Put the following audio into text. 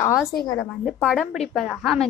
ஆசைகளை வந்து படம் பிடிப்பதாக.